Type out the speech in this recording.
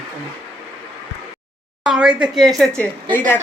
আমার বাড়িতে কে এসেছে এই দেখো।